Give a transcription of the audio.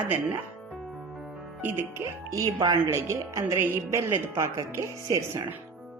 ಅದನ್ನು ಇದಕ್ಕೆ ಈ ಬಾಣಲೆಗೆ, ಅಂದರೆ ಈ ಬೆಲ್ಲದ ಪಾಕಕ್ಕೆ ಸೇರಿಸೋಣ.